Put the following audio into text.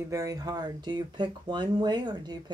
Very hard. Do you pick one way or do you pick